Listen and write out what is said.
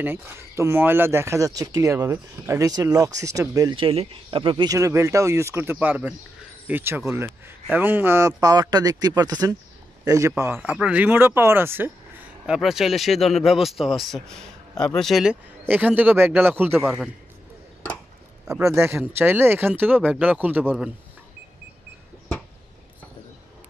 নাই, তো ময়লা দেখা যাচ্ছে ক্লিয়ারভাবে। আর এটা হচ্ছে lock system belt, চাইলে আপনার পিছনে বেল্টটাও ইউজ করতে পারবেন ইচ্ছা করলে। এবং পাওয়ারটা দেখতেই পারতেছেন, এই যে পাওয়ার, আপনার রিমোটও পাওয়ার আছে, আপনার চাইলে সেই ধরনের ব্যবস্থাও আছে। আপনার চাইলে এখান থেকেও ব্যাগডালা খুলতে পারবেন। আপনারা দেখেন, চাইলে এখান থেকেও ব্যাগডালা খুলতে পারবেন।